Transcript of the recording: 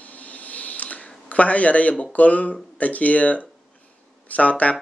ខ្វះអីអរិយបុគ្គលដែលជាសោតា។